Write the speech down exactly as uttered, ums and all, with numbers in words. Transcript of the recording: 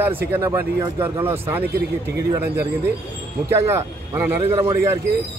సికింద్రాబాద్ నియోజకవర్గంలో స్థానికునికి టికెట్ ఇవ్వడం జరిగింది. ముఖ్యంగా మన నరేంద్ర మోడీ గారికి.